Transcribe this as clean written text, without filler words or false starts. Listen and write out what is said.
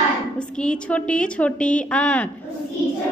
उसकी छोटी छोटी आँख।